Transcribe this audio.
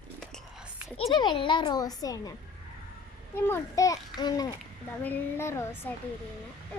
ഇത് വെള്ള റോസയാണ്. ഈ മുട്ട അങ്ങനെ വെള്ള റോസായിട്ട് വിരിയുന്ന.